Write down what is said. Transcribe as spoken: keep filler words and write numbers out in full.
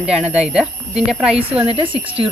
ആണ് ഇത്. ഇതിന്റെ പ്രൈസ് വന്നിട്ട് സിക്സ്റ്റി.